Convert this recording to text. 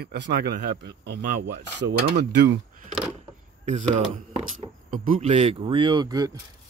That's not gonna happen on my watch. So what I'm gonna do is a bootleg real good.